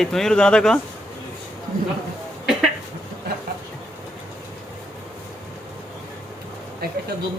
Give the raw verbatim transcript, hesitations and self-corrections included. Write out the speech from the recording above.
তুমি রোজা না থাকো? এক একটা দুধ।